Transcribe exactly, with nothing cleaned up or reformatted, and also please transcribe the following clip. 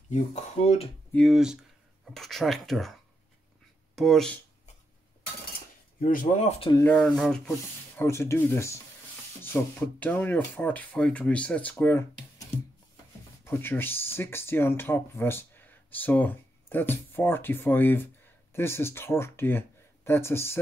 You could use a protractor, but you're as well off to learn how to put how to do this. So put down your forty-five degree set square, put your sixty on top of it. So that's forty-five, this is thirty, that's a